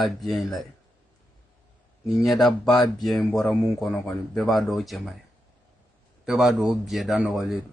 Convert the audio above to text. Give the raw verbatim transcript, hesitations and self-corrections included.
Biɲɛ in lajɛ, ni ɲɛdaba biɲɛ in bɔra mun kɔnɔ kɔni, bɛɛ b'a dɔn o cɛ man ɲi, bɛɛ b'a dɔn o biɲɛ da nɔgɔlen don.